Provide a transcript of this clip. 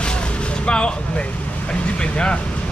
100块，啊，你这边听。